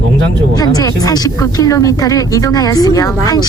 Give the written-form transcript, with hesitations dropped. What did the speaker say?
농장주고 현재 49km를 이동하였으며 1.